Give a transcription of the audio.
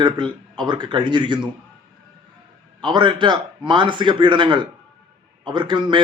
തെരഞ്ഞെടുപ്പിൽ അവർക്ക് കഴിഞ്ഞിരിക്കുന്നു. അവരേറ്റ മാനസിക പീഡനങ്ങൾ, അവർക്ക്.